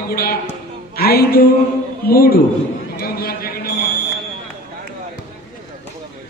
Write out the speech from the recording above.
కూడా 5-3.